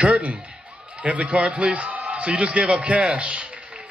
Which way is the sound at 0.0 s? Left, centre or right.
Right.